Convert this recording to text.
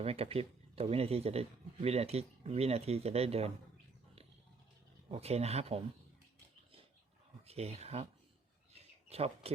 ไม่กระพริบตัววินาทีจะได้เดิน โอเคนะครับผม โอเคครับ ชอบคลิป